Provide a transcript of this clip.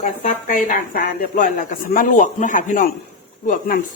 ก็สับไก่ล้างสะอาดเรียบร้อยแล้วก็สมาลวกเนาะค่ะพี่น้อง ลวกน้ำ